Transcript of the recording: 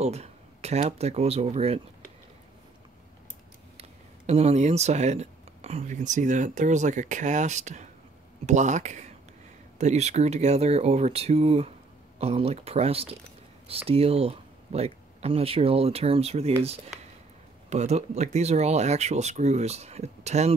Cap that goes over it. And then on the inside, I don't know if you can see that, there was like a cast block that you screw together over two like pressed steel, like I'm not sure all the terms for these, but like these are all actual screws, 10